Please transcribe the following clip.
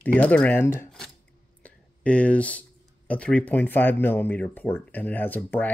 The other end is a 3.5 millimeter port, and it has a